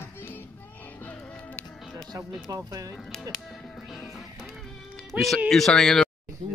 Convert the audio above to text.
Ça vous pas enfin. Utsendingen.